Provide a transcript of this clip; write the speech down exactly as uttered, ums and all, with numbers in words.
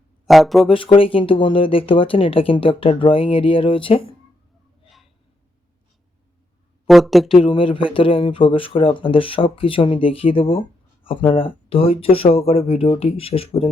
আর প্রবেশ করেই কিন্তু বন্ধুরা দেখতে পাচ্ছেন, এটা কিন্তু একটা ড্রয়িং এরিয়া রয়েছে। প্রত্যেকটি রুমের ভেতরে আমি প্রবেশ করে আপনাদের সব কিছু আমি দেখিয়ে দেবো। আপনারা ধৈর্য সহকারে ভিডিওটি শেষ পর্যন্ত।